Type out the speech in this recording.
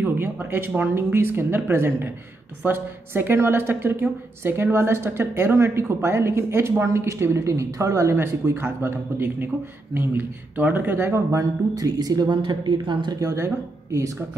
हो गया और एच बॉन्डिंग भी इसके अंदर प्रेजेंट है। तो फर्स्ट सेकंड वाला स्ट्रक्चर क्यों, सेकंड वाला स्ट्रक्चर एरोमेटिक हो पाया लेकिन एच बॉन्डिंग की स्टेबिलिटी नहीं। थर्ड वाले में ऐसी कोई खास बात हमको देखने को नहीं मिली। तो ऑर्डर क्या हो जाएगा 1 2 3, इसीलिए 138 का आंसर क्या हो जाएगा, ए इसका।